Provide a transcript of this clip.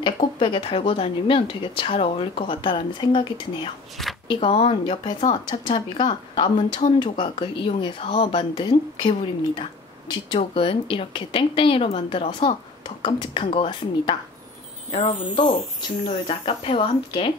에코백에 달고 다니면 되게 잘 어울릴 것 같다라는 생각이 드네요. 이건 옆에서 찹찹이가 남은 천 조각을 이용해서 만든 괴물입니다. 뒤쪽은 이렇게 땡땡이로 만들어서 더 깜찍한 것 같습니다. 여러분도 줌놀자 카페와 함께